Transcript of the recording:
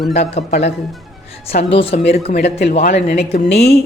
உண்டாக்க பழகு. சந்தோஷம் இருக்கும் இடத்தில் வாழ நினைக்கும் நீ.